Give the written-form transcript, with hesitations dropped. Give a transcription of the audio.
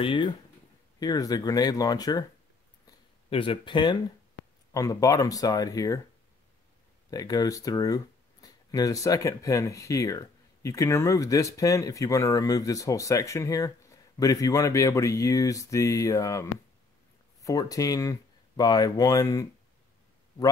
You. Here's the grenade launcher. There's a pin on the bottom side here that goes through, and there's a second pin here. You can remove this pin if you want to remove this whole section here, but if you want to be able to use the 14 by 1